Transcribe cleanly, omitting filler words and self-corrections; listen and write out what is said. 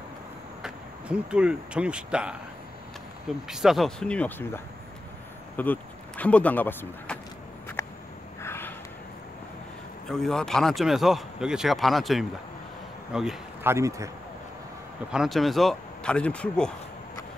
궁뜰 정육식당 좀 비싸서 손님이 없습니다. 저도 한 번도 안 가봤습니다. 여기서 반환점에서, 여기 제가 반환점입니다. 여기 다리 밑에 반환점에서 다리 좀 풀고.